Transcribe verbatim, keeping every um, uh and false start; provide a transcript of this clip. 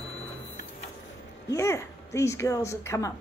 Yeah, these girls have come up.